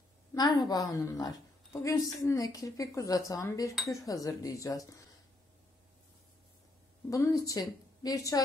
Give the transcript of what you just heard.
Merhaba hanımlar. Bugün sizinle kirpik uzatan bir kür hazırlayacağız. Bunun için bir çay